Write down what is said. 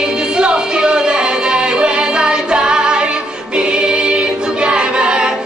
This love till the day when I die. Be together.